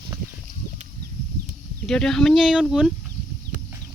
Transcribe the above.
เดี๋ยว เดี๋ยวให้มันใหญ่ก่อนคุณ